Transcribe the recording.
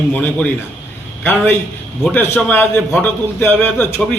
মনে করি না, কারণ এই ভোটের সময় আজ ফটো তুলতে হবে, তো ছবি।